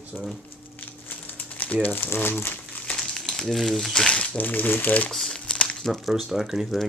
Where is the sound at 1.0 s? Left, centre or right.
Left.